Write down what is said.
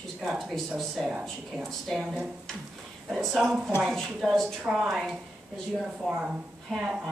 She's got to be so sad, she can't stand it. But at some point, she does try his uniform hat.